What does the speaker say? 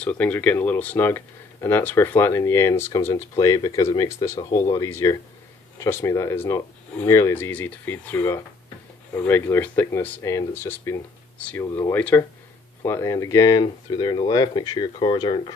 So things are getting a little snug, and that's where flattening the ends comes into play, because it makes this a whole lot easier. Trust me, that is not nearly as easy to feed through a regular thickness end that's just been sealed with a lighter. Flat end again, through there on the left, make sure your cords aren't